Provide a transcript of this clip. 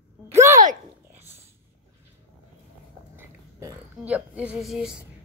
Goodness. Yep, this is his.